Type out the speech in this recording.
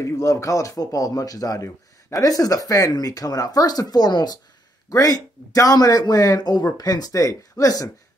You love college football as much as I do. Now, this is the fan in me coming out. First and foremost, great dominant win over Penn State. Listen,